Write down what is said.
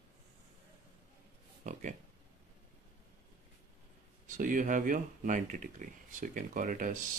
Okay, so you have your 90 degree, so you can call it as